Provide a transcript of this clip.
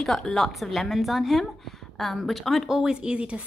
He got lots of lemons on him, which aren't always easy to